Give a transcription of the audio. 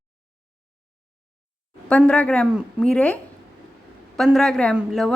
15 gram मिरे, 15 gram लवंग.